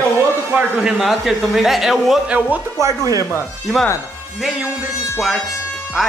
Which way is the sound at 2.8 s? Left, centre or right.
Right.